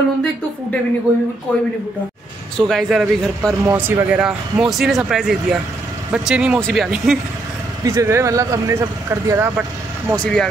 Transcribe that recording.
Balloon थे, एक तो फूटे भी नहीं, कोई भी नहीं फूटा। सो गाइस यार अभी घर पर मौसी वगैरह, मौसी ने सरप्राइज दे दिया, बच्चे नहीं मौसी भी आ गई पीछे से, मतलब हमने सब कर दिया था बट मौसी भी आ गई।